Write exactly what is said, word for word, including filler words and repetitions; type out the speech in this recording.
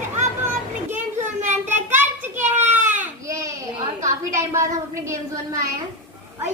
अब हम अपने गेम जोन में एंटर कर चुके हैं। ये और काफी टाइम बाद हम अपने गेम जोन में आए हैं। और।